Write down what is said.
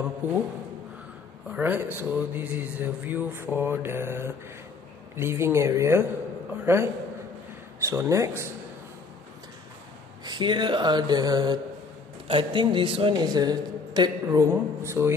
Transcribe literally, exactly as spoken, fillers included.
Lampu. Alright, so this is a view for the living area. Alright, so next, here are the, I think this one is a third room. So.